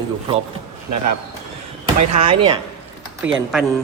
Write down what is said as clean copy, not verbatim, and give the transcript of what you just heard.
อยู่ครบนะครับ ไฟท้ายเนี่ย เปลี่ยนเป็น